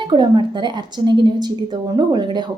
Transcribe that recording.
ಕೂಡ ಮಾಡ್ತಾರೆ. ಅರ್ಚನೆಗೆ ನೀವು ಚೀಟಿ ತೊಗೊಂಡು ಒಳಗಡೆ ಹೋಗಿ.